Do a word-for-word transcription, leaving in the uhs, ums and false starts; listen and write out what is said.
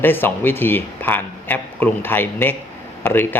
ได้ สอง วิธีผ่านแอปกรุงไทย Next หรือ